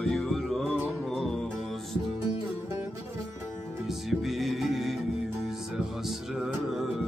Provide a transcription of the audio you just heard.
Ayıramazdı bizi bize hasret.